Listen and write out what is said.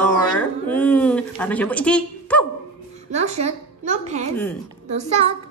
嗯，把它们全部一踢，砰！ No shirt, no pants, no sock.